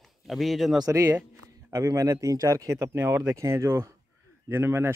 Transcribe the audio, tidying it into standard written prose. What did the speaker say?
अभी ये जो नर्सरी है, अभी मैंने 3-4 खेत अपने और देखे हैं जो जिनमें मैंने।